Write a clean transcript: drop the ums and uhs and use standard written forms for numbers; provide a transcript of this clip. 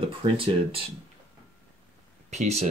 The printed pieces.